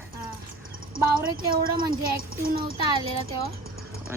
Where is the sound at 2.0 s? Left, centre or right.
Right.